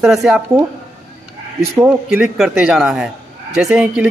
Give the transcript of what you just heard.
तरह से आपको इसको क्लिक करते जाना है। जैसे ही क्लिक